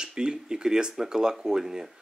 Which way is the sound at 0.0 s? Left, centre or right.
Right.